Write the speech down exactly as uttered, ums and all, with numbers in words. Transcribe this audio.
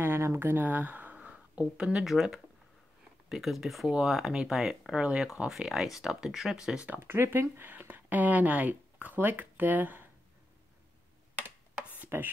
And I'm gonna open the drip because before I made my earlier coffee, I stopped the drip, so it stopped dripping. And I click the special.